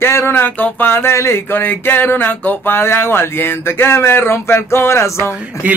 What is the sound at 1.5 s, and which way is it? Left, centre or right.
Speech, left.